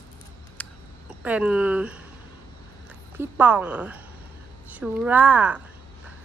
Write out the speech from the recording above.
เป็น พี่ป่อง ชูร่า